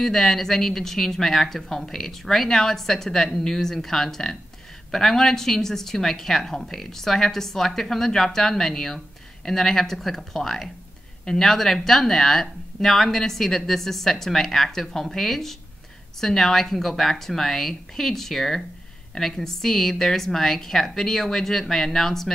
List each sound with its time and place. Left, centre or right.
0.0 s speech: centre